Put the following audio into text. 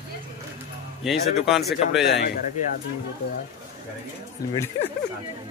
यहीं से दुकान से कपड़े जाएंगे। घर के आदमी को तो यार।